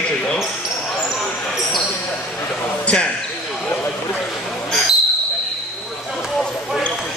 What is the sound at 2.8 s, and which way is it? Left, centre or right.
Speech, left.